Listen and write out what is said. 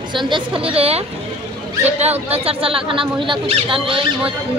ᱥᱚᱱᱫᱮᱥᱠᱷᱟᱞᱤ ᱨᱮ ᱡᱮᱴᱟ ᱚᱛᱛᱟᱪᱟᱨ ᱪᱟᱞᱟᱜ ᱠᱟᱱᱟ ᱢᱚᱦᱤᱞᱟ ᱠᱚ ᱪᱮᱛᱟᱱ ᱨᱮ, ᱢᱚᱡᱽ।